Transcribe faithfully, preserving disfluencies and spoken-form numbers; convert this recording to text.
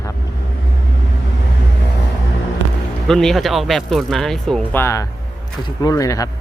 ครับ รุ่นนี้เขาจะออกแบบตูดมาให้สูงกว่าทุกๆรุ่นเลยนะครับ